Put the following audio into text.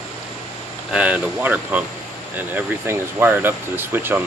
and a water pump, and everything is wired up to the switch on